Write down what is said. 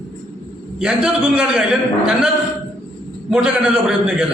यांच्याच गुणगान गायले, त्यांनाच मोठं करण्याचा प्रयत्न केला.